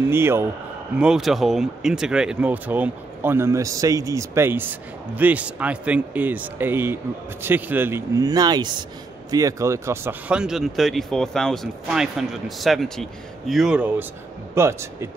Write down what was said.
Neo motorhome, integrated motorhome on a Mercedes base. This, I think, is a particularly nice vehicle. It costs 134,570 euros, but it